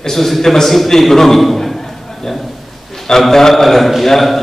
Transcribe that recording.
Es un sistema simple y económico, ¿ya? Adaptado a la realidad.